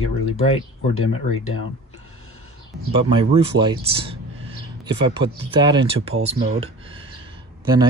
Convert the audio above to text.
Get really bright or dim it right down. But my Rooflights, if I put that into pulse mode, then